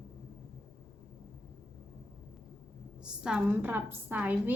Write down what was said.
สำหรับสายว